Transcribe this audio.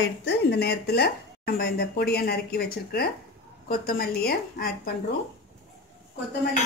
எடுத்து இந்த நேரத்தில் நம்ம இந்த பொடியை நறுக்கி வச்சுருக்கிற கொத்தமல்லியை ஆட் பண்ணுறோம். கொத்தமல்லி.